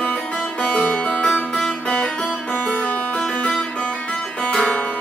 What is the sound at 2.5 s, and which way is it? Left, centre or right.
Music, left.